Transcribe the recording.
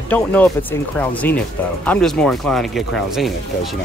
Don't know if it's in Crown Zenith though. I'm just more inclined to get Crown Zenith because,